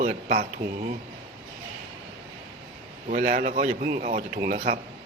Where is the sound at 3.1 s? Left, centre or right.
Right.